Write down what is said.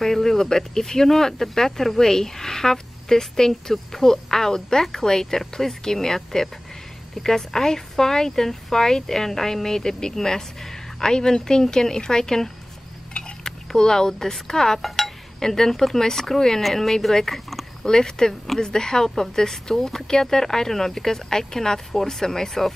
By a little bit. If you know the better way how this thing to pull out back later, please give me a tip, because I fight and fight and I made a big mess. I even thinking if I can pull out this cup and then put my screw in and maybe like lift it with the help of this tool together. I don't know, because I cannot force it myself.